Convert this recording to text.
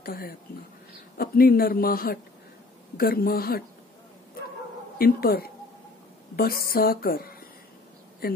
है अपना, अपनी नरमाहट, गर्माहट इन पर बरसा कर।